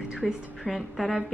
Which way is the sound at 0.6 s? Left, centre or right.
Centre.